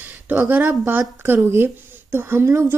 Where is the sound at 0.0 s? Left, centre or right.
Right.